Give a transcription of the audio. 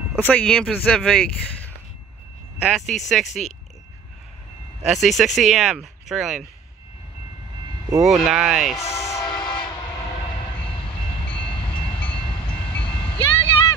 Looks like Union Pacific SD60M trailing. Ooh, nice.